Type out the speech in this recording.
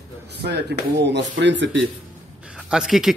Все як і було у нас, в принципі. А скільки?